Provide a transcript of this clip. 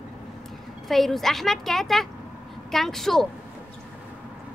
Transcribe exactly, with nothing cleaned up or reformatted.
فيروز أحمد كاتا كانكشو.